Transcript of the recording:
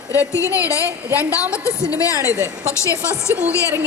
രത്തീനയുടെ രണ്ടാമത്തെ സിനിമയാണിത്. പക്ഷേ first movie ഇറങ്ങി.